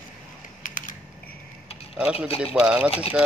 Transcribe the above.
Aras udah gede banget sih sekarang.